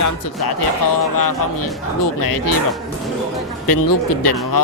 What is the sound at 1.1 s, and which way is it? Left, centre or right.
Speech, left.